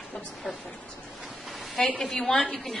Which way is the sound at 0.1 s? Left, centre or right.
Centre.